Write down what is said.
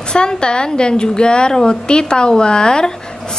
Santan dan juga roti tawar.